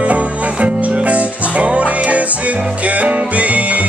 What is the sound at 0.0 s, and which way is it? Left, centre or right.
Music, right.